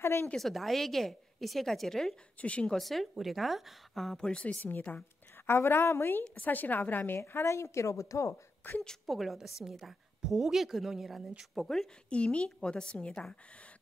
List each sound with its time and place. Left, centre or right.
0.0 s speech: left
0.4 s a woman's voice: centre
2.3 s a woman's voice: centre
2.7 s a woman's voice: centre
5.5 s a woman's voice: left
6.2 s a woman's voice: left
8.8 s a woman's voice: centre
12.1 s a woman's voice: centre